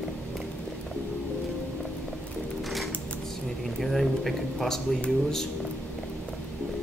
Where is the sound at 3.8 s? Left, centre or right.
Centre.